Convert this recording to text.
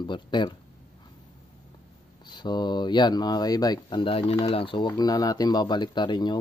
Inverter. So yan mga ka-e-bike, tandaan nyo na lang. So wag na natin babaliktarin yung